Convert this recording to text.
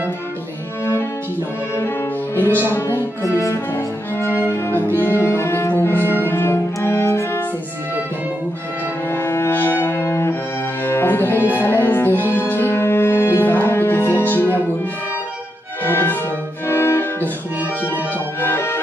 Les pilons, et le jardin comme une terre, un pays où l'on dépose nos mots, ces îles d'amour et de nuages. On voudrait les falaises de Rilke, les vagues de Virginia Woolf, tant de fleuves, de fruits qui ne tombent.